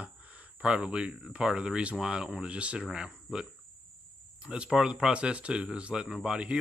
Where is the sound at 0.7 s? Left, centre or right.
Centre.